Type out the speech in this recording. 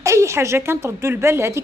اي حاجة كانت ردوا البال هذيك.